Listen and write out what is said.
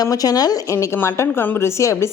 நம்ம சேனல் இன்றைக்கி மட்டன் குழம்பு ருசியாக எப்படி